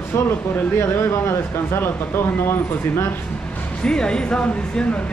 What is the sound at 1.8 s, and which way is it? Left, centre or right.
Speech, left.